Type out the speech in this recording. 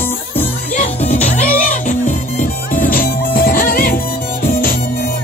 Ya, ya. A ver.